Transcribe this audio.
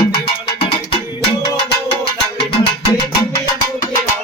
போவோம் போவோம் சபரிமலைக்கு, புண்ணிய மூர்த்தி.